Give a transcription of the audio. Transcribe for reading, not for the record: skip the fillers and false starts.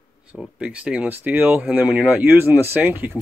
So big stainless steel, and then when you're not using the sink, you can